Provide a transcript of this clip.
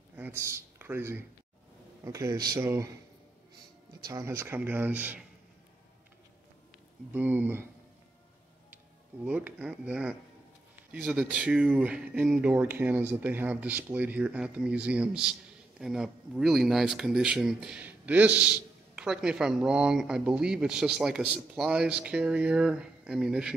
That's crazy. Okay, so the time has come, guys. Boom. Look at that. These are the two indoor cannons that they have displayed here at the museums in a really nice condition. This, correct me if I'm wrong, I believe it's just like a supplies carrier, ammunition.